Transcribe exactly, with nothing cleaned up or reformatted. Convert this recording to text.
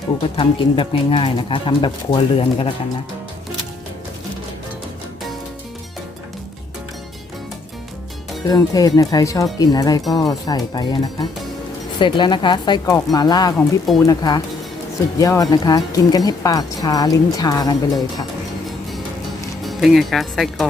ปูก็ทำกินแบบง่ายๆนะคะทำแบบครัวเรือนก็แล้วกันนะ เครื่องเทศนะใครชอบกินอะไรก็ใส่ไปนะคะ เสร็จแล้วนะคะไส้กรอกหม่าล่าของพี่ปูนะคะ สุดยอดนะคะ กินกันให้ปากชาลิ้นชากันไปเลยค่ะ เป็นไงคะไส้กรอก